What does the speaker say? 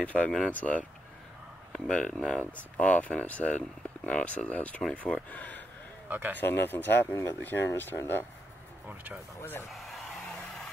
25 minutes left, but now it's off, and it said, now it says it has 24. Okay. So nothing's happened, but the camera's turned on. I want to try it by myself.